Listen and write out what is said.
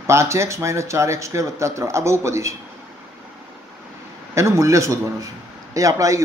5 x minus 4 x square વત્તા 3, આ બહુપદી છે, એનું મૂલ્ય શોધવાનું છે. એ આપણે આવી ગયું.